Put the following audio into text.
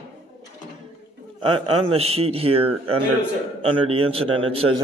On the sheet here, under the incident, it says